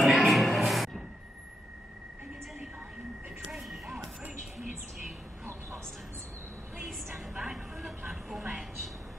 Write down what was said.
Piccadilly line, the train now approaching is to Cockfosters. Please stand back from the platform edge.